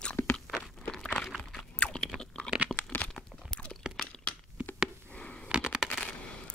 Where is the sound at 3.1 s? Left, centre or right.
Centre.